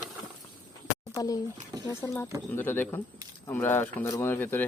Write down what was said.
তাহলে বন্ধুরা দেখুন, আমরা সুন্দরবনের ভেতরে।